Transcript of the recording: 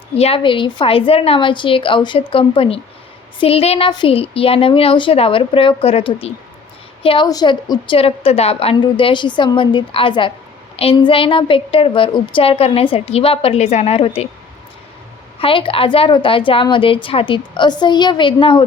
यावेळी फायझर नावाची एक औषध कंपनी सिल्डेनाफिल या नवीन औषधावर प्रयोग करत होती. हे औषध उच्च रक्तदाब आणि हृदयाशी संबंधित आजार एन्जायना पेक्टरवर उपचार करण्यासाठी वापरले जाणार होते. हा एक आजार होता ज्यामध्ये छातीत असह्य वेदना होत.